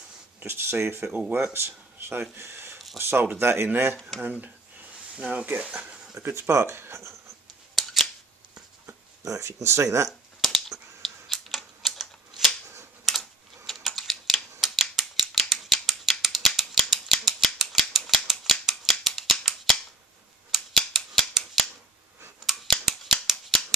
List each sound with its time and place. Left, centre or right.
0.5 s speech: right
2.3 s a sound: right
3.0 s speech: right
6.2 s speech: right
7.7 s scissors: centre
9.2 s speech: right
9.5 s speech: right
10.0 s a sound: centre
11.0 s typewriter: centre
19.4 s cap gun: centre
20.5 s scissors: centre